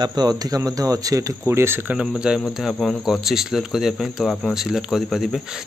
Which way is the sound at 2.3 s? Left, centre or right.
Centre.